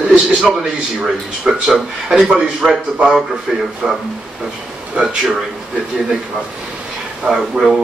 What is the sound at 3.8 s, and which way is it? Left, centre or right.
Speech, centre.